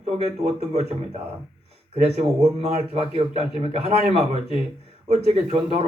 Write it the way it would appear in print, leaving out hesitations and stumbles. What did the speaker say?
속에 두었던 것입니다. 그래서 뭐 원망할 수밖에 없지 않습니까? 하나님 아버지, 어떻게 전도를